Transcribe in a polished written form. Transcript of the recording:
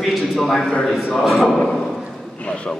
Speech until 9:30, so. MashaAllah.